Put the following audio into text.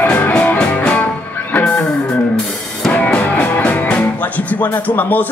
Wadjipsi wana tuma mozo.